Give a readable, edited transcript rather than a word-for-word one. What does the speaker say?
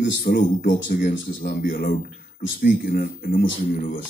This fellow who talks against Islam be allowed to speak in a Muslim university?